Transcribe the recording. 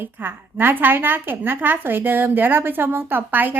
ค่ะน่าใช้น่าเก็บนะคะ สวยเดิม เดี๋ยวเราไปชมองค์ต่อไปกัน